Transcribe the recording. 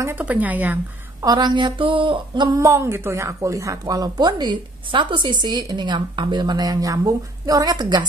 Orangnya tuh penyayang, orangnya tuh ngemong gitu yang aku lihat. Walaupun di satu sisi ini ambil mana yang nyambung, ini orangnya tegas.